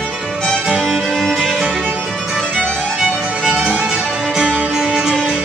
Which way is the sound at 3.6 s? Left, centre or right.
Centre.